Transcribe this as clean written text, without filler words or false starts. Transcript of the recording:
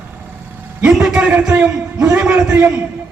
இந்துக்களிடத்திலையும் முஸ்லிம்களிடத்திலையும்.